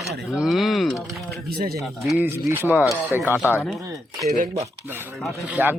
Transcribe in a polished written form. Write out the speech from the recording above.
20 মাছ সেই কাটায়। খেয়ে দেখবা। এক।